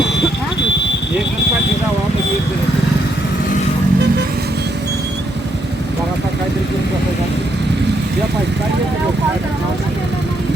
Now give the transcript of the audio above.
एक जण पाठी जावा, म्हणजे एक जण येतो. जरा आता काहीतरी करून बसायचं. या पाहिजे काय.